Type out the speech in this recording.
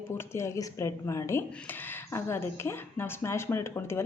ಪೂರ್ತಿಯಾಗಿ ಸ್ಪ್ರೆಡ್ ಮಾಡಿ. ಆಗ ಅದಕ್ಕೆ ನಾವು ಸ್ಮ್ಯಾಶ್ ಮಾಡಿ ಇಟ್ಕೊತೀವಲ್ಲ.